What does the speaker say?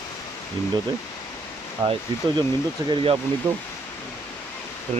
Nindot eh. Ay, dito jud nindot sa kay gyapon dito. Pero